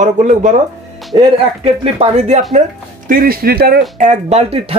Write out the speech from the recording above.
বড় করলে বড়। এর এক কেটলি পানি দিয়ে আপনি 30 লিটারের এক বালতি।